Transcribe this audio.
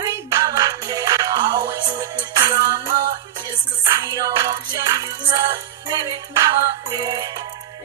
Mama, yeah. Always with the drama, just 'cause he don't want you use up. Baby mama, yeah.